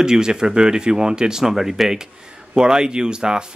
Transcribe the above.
Could use it for a bird if you wanted, it's not very big. What I'd use that